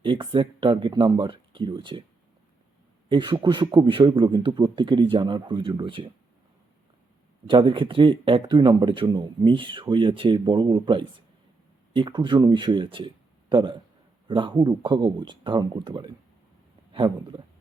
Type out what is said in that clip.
Exact target number কী রয়েছে। এই সূক্ষ্ম সূক্ষ্ম বিষয়গুলো কিন্তু প্রত্যেকেরই জানার প্রয়োজন রয়েছে। যাদের ক্ষেত্রে 1-2 নম্বরের জন্য মিস হয়ে যাচ্ছে, বড় বড় প্রাইস একটুর জন্য মিস হয়ে যাচ্ছে, তারা রাহু রক্ষা কবচ ধারণ করতে পারেন। হ্যাঁ বন্ধুরা।